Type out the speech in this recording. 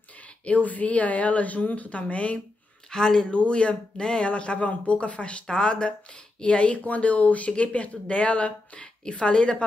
Eu via ela junto também, aleluia, né? Ela estava um pouco afastada. E aí, quando eu cheguei perto dela e falei da